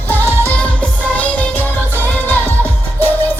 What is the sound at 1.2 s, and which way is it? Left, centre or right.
Music, left.